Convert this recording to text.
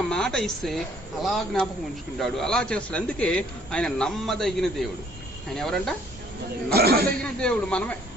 మాట ఇస్తే అలా జ్ఞాపకం ఉంచుకుంటాడు, అలా చేస్తాడు. అందుకే ఆయన నమ్మదగిన దేవుడు. ఆయన ఎవరంట? నమ్మదగిన దేవుడు. మనమే.